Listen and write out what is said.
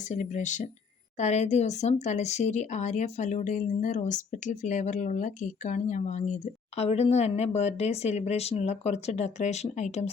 Celebration. തലേ ദിവസം തലശ്ശേരി ആര്യ ഫലൂഡയിൽ നിന്ന് റോസ് പെറ്റൽ ഫ്ലേവറിലുള്ള കേക്കാണ് ഞാൻ വാങ്ങിയത്. അവിടുന്ന് തന്നെ ബർത്ത്ഡേ സെലിബ്രേഷനുള്ള കുറച്ച് ഡെക്കറേഷൻ ഐറ്റംസ്.